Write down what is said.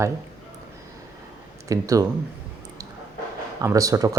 হয়। কিন্তু আমরা ছোটো।